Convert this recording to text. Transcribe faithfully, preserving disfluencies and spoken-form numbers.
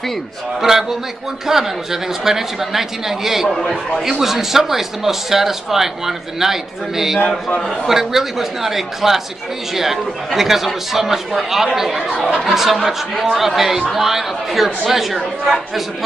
Fiends. But I will make one comment, which I think is quite interesting about nineteen ninety-eight. It was in some ways the most satisfying wine of the night for me, but it really was not a classic Figeac because it was so much more opulent and so much more of a wine of pure pleasure as opposed